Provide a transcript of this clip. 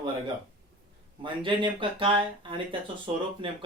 वर्ग म्हणजे नेमकं काय आणि त्याचं स्वरूप नेमकं.